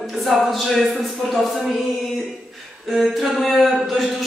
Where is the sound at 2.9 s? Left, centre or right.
Centre.